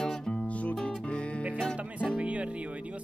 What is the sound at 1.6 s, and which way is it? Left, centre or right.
Speech, centre.